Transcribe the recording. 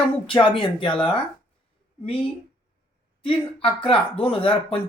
मुख्य अभियंत्याला मी 3/11/2025.